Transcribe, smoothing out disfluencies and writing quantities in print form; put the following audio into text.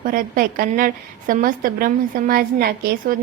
ભરતભાઈ કન્નડ, સમસ્ત બ્રહ્મ સમાજના કેશોદ.